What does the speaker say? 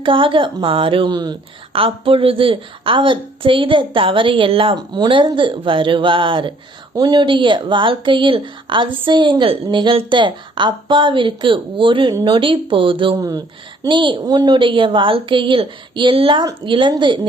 மாறும். அப்பொழுது அவர் செய்த தவறையெல்லாம் உணர்ந்து வருவார். உன்னுடைய வாழ்க்கையில் அதிசயங்கள் நிகழ்த்த அப்பாவிற்கு ஒரு நொடி போதும். நீ உன்னுடைய வாழ்க்கையில் எல்லாம் இழந்து.